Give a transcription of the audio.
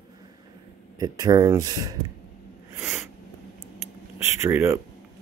It turns straight up.